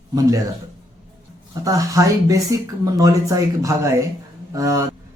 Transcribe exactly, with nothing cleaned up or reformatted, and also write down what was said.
म्हणल्या जातं. आता हा एक बेसिक नॉलेजचा एक भाग आहे. अं,